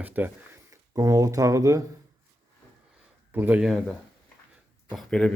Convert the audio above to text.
Tərəfdə qonaq otağıdır. Burada yenə də bax belə bir.